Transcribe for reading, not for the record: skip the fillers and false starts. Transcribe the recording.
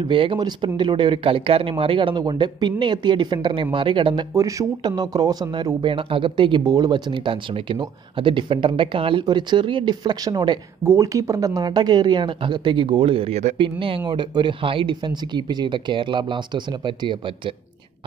വേഗം ഒരു സ്പ്രിന്റിലൂടെ ഒരു കളിക്കാരനെ മറികടന്നുകൊണ്ട് പിന്നെ എത്തിയ ഡിഫൻഡറിനെ മറികടന്ന് ഒരു ഷൂട്ടെന്നോ ക്രോസ് എന്നോ രൂപേണ അകത്തേക്ക് ബോൾ വച്ച് നീട്ടാൻ ശ്രമിക്കുന്നു. അത് ഡിഫൻഡറിന്റെ കാലിൽ ഒരു ചെറിയ ഡിഫ്ലക്ഷനോടെ ഗോൾ കീപ്പറിന്റെ നട കയറിയാണ് അകത്തേക്ക് ഗോൾ കയറിയത്. പിന്നെ അങ്ങോട്ട് ഒരു high defence keep ചെയ്ത കേരള ബ്ലാസ്റ്റേഴ്സിനെ പറ്റിയ പറ്റ്.